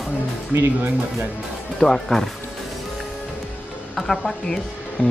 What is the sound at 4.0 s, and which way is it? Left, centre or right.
Speech, centre.